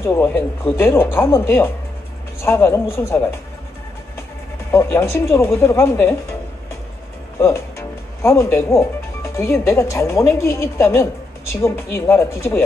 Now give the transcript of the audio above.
적으로 한 그대로 가면 돼요. 사과는 무슨 사과예요? 양심적으로 그대로 가면 돼. 가면 되고, 그게 내가 잘못한 게 있다면 지금 이 나라 뒤집어야.